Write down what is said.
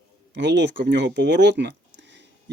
Головка в нього поворотна.